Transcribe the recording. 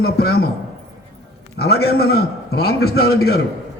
ప్రేమ. అలాగే మన రామకృష్ణారెడ్డి గారు.